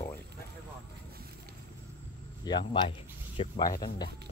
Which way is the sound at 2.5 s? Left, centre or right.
Centre.